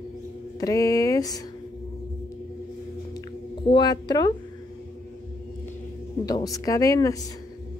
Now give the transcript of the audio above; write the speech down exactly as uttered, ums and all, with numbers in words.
tres, cuatro, dos cadenas.